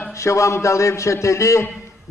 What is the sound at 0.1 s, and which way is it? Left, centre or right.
A man's voice, left.